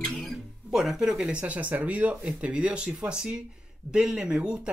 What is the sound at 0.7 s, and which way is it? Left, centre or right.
Speech, centre.